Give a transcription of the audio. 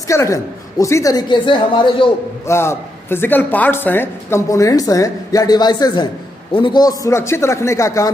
Skeleton. उसी तरीके से हमारे जो फिजिकल पार्ट्स हैं, कंपोनेंट्स हैं या डिवाइसेस हैं, उनको सुरक्षित रखने का काम।